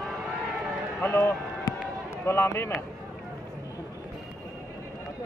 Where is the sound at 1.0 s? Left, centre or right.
Left.